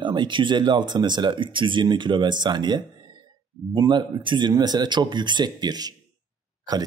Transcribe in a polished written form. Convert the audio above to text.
Ama 256 mesela 320 kilobit saniye. Bunlar 320 mesela çok yüksek bir kalite.